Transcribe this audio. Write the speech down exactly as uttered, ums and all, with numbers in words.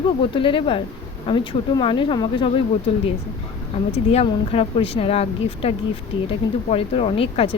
বোতলের এবার আমি ছোটো মানুষ, আমাকে সবাই বোতল দিয়েছে। আমি বলছি, দিয়া মন খারাপ করিস না, রাখ গিফটটা গিফটই, এটা কিন্তু পরে তোর অনেক কাজে।